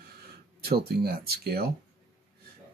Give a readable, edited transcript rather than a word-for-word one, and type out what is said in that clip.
Tilting that scale.